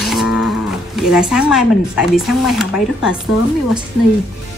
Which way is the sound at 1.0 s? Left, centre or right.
Centre.